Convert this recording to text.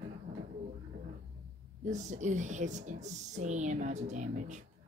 This hits insane amounts of damage.